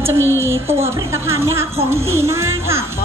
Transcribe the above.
จะมีตัวผลิตภัณฑ์นะคะของดีน่าค่ะ